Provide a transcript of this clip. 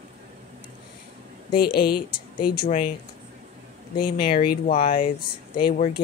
They ate, they drank, they married wives, they were